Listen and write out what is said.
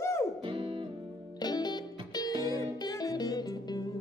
(no speech)